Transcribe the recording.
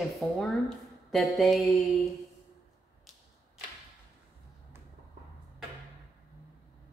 And form that they.